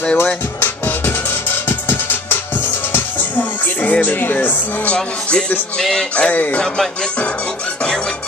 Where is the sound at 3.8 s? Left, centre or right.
Left.